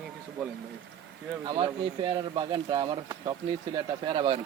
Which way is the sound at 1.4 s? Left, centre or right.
Centre.